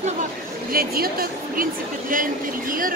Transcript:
Для деток, в принципе, для интерьера.